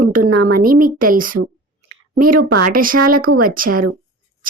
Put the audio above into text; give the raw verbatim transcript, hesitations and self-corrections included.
ఉంటున్నామని మీకు తెలుసు. మీరు పాఠశాలకు వచ్చారు.